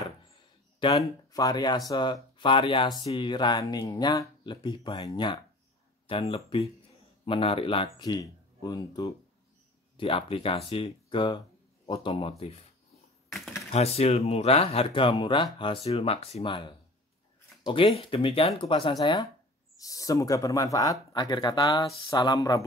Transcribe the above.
Dan variasi runningnya lebih banyak dan lebih menarik lagi untuk diaplikasi ke otomotif. Hasil murah, harga murah, hasil maksimal. Oke, demikian kupasan saya. Semoga bermanfaat. Akhir kata, salam Rambu.